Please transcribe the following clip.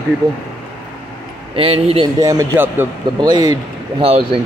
People. And he didn't damage up the blade housing.